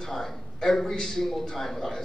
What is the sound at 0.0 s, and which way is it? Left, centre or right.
A man's voice, centre.